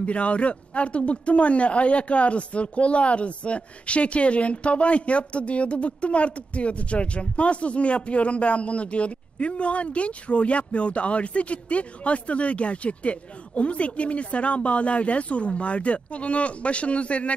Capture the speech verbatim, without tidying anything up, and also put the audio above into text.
Bir ağrı. Artık bıktım anne, ayak ağrısı, kol ağrısı, şekerin tavan yaptı diyordu. Bıktım artık diyordu çocuğum. Mahsus mu yapıyorum ben bunu diyordu. Ümmühan Genç rol yapmıyordu, ağrısı ciddi, hastalığı gerçekti. Omuz eklemini saran bağlarda sorun vardı. Kolunu başının üzerine